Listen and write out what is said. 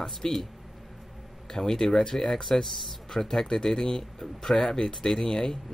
Class B. Can we directly access protected data in, private data in A?